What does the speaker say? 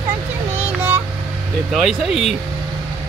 De mim, né? Então é isso aí.